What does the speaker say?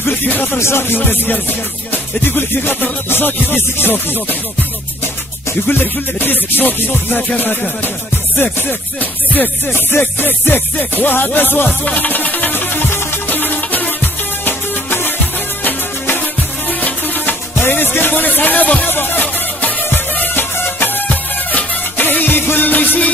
يقول لك في خاطر جاكي وناس قلب، يقول لك في خاطر جاكي disc jockey، يقول لك disc jockey ما كان ما كان سك سك سك سك سك وهذا سوا. هاي ناس قلبوا ناس عنابه. كل شيء.